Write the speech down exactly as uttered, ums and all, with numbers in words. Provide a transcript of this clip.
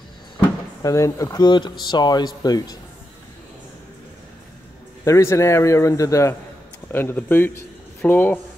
And then a good sized boot. There is an area under the under the boot floor.